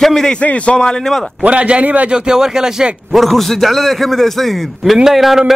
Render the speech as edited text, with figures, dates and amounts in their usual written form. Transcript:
Ka midaysan yihiin Soomaalinimada. War ajaaniibaa joogtee, war kala sheeg. War kursi jecladay ka midaysan yihiin. Midna inaanu.